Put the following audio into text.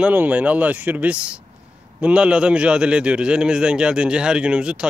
Olmayın. Allah'a şükür biz bunlarla da mücadele ediyoruz. Elimizden geldiğince her günümüzü.